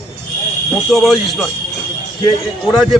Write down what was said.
মতুয়া বড় জিনিস নয় যে ওরা যে।